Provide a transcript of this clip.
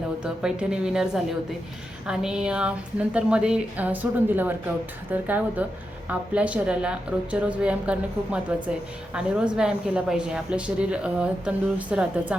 होतं, पैठणी विनर झाले होते आणि नंतर मध्ये सोडून दिलं वर्कआउट. तर काय होतं, आपल्या शरीराला रोजच्या रोज व्यायाम करणे खूप महत्त्वाचं आहे आणि रोज व्यायाम केला पाहिजे. आपलं शरीर तंदुरुस्त राहतं.